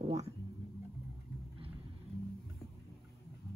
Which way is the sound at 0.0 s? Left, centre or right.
Right.